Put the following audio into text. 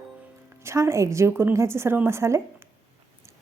छान एकजीव करून घ्यायचे सर्व मसाले.